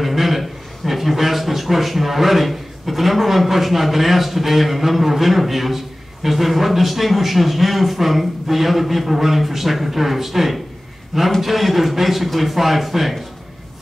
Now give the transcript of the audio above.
In a minute, if you've asked this question already, but the number one question I've been asked today in a number of interviews has been, what distinguishes you from the other people running for Secretary of State? And I would tell you there's basically five things.